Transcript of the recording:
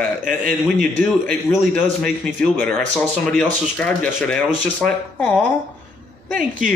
And when you do, it really does make me feel better. I saw somebody else subscribe yesterday, and I was just like, aw, thank you.